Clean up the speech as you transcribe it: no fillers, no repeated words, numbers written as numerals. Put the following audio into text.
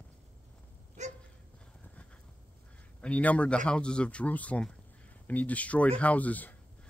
And he numbered the houses of Jerusalem, and he destroyed houses.